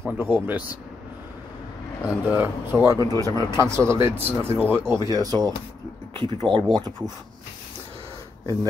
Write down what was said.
One to Homebase. And so what I'm going to do is I'm going to transfer the lids and everything over here, so keep it all waterproof in